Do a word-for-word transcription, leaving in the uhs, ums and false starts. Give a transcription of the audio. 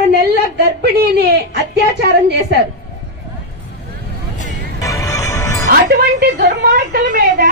నెలల గర్భిణీని అత్యాచారం చేశారు. అటువంటి దుర్మార్గుల మీద.